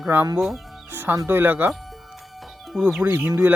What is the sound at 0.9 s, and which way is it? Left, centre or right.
Music, right.